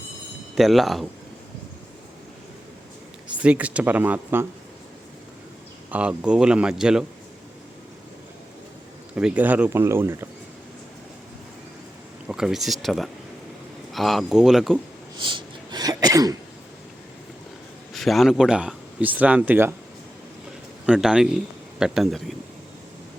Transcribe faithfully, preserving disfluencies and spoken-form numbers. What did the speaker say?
తెల్ల ఆవు. శ్రీకృష్ణ పరమాత్మ ఆ గోవుల మధ్యలో విగ్రహ రూపంలో ఉండటం ఒక విశిష్టత. ఆ గోవులకు ఫ్యాన్ కూడా విశ్రాంతిగా ఉండటానికి పెట్టడం జరిగింది.